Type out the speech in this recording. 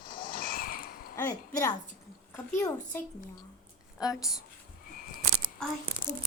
Evet, birazcık. Kapıyı örtsek mi ya? Ört. Ay.